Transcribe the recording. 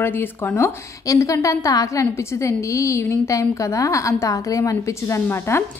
కూడా తీసుకోను, ఎందుకంటే అంత ఆకలి అనిపించదండి. ఈవినింగ్ టైం కదా, అంత ఆకలి ఏమి అనిపించదు అనమాట.